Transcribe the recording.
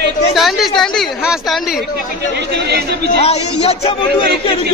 Standi standi, हाँ standi. हाँ, ये अच्छा फोटो है, रुकिए।